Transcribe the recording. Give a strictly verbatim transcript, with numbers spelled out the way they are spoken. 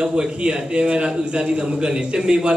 ဘွေခီရတဲဝဲရာဥဇာတိတမကနေတမေပါ။